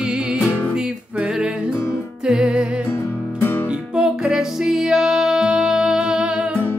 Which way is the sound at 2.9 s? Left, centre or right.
Left.